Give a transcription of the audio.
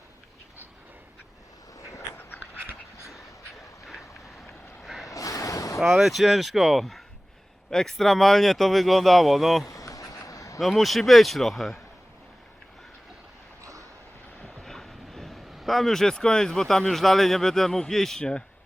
Ale ciężko. Ekstremalnie to wyglądało, no. No musi być trochę. Tam już jest koniec, bo tam już dalej nie będę mógł iść, nie?